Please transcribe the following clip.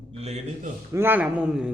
লেগে নেই তো? না না, মোম নেই।